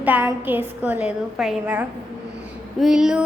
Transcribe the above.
Tank వేసుకోలేదు పైన వీళ్ళు.